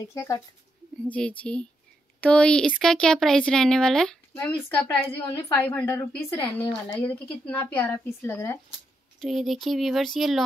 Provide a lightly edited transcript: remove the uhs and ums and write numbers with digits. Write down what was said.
देखिए कट। जी जी, तो इसका क्या प्राइस रहने वाला है? मैम इसका प्राइस भी ओनली 500 रुपीज रहने वाला है। ये देखिए कितना प्यारा पीस लग रहा है। तो ये देखिए व्यूअर्स, ये।